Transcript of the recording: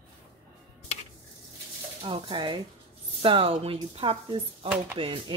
Okay, so when you pop this open, it